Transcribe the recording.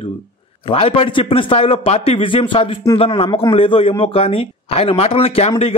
రాయపాటి చెప్పిన స్థాయిలో పార్టీ విజయం సాధిస్తుందన్న నమ్మకం లేదో ఏమో కానీ ఆయన మాటలను కామెడీగా.